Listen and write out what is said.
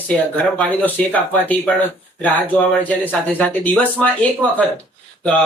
ગરમ પાણીનો શેક આપવાથી પણ રાહત જોવા મળે છે અને સાથે સાથે દિવસમાં એક વખત.